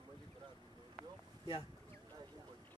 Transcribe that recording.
Yeah.